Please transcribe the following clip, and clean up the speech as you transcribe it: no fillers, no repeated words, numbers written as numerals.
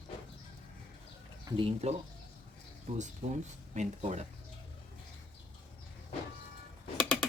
దీంట్లో 2 స్పూన్స్ మెంతి పౌడర్.